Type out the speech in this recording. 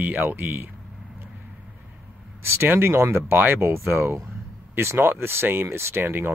Standing on the Bible, though, is not the same as standing on